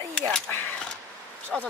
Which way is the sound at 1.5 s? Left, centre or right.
Centre.